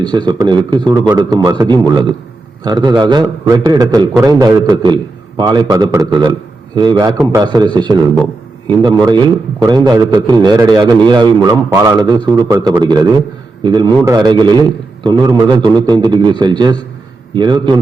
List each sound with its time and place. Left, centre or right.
0.0 s a man's voice: centre